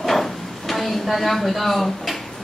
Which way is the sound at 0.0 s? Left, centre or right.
Centre.